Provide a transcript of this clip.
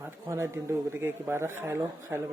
ভাত খোৱা নাই দিনটো, গতিকে কিবা এটা খাই লওঁ, খাই লৈ।